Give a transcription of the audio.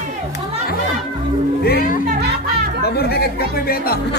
Di. Pabor kay kapoy beta.